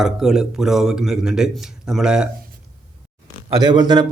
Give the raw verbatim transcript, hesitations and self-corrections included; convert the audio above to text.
വർക്കുകൾ പുരോഗമിക്കുന്നുണ്ട്. നമ്മളെ അതേപോലെ തന്നെ.